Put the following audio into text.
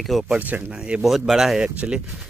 के ऊपर चढ़ना है। ये बहुत बड़ा है एक्चुअली।